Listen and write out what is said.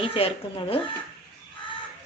ചേർക്കുന്നത്.